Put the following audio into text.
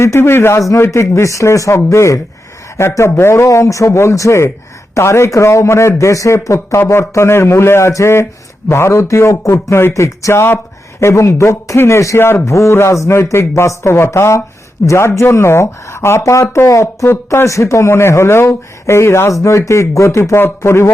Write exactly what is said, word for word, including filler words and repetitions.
পৃথিবীর রাজনৈতিক বিশ্লেষকদের একটা বড় অংশ বলছে, তারেক রহমানের দেশে প্রত্যাবর্তনের মূলে আছে ভারতীয় কূটনৈতিক চাপ এবং দক্ষিণ এশিয়ার ভূ রাজনৈতিক বাস্তবতা, যার জন্য আপাত অপ্রত্যাশিত মনে হলেও এই রাজনৈতিক গতিপথ পরিবর্তন।